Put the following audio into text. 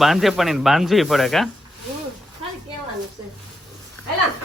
બાંધે પણ એને બાંધવી પડે કા? ખાલી કહેવાનું છે. હેલા.